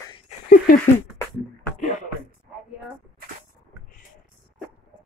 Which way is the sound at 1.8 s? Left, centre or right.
Left.